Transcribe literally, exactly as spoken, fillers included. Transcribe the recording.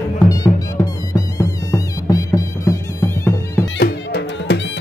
(no speech)